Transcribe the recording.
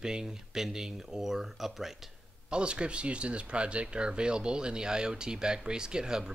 Bending, or upright. All the scripts used in this project are available in the IoT Backbrace GitHub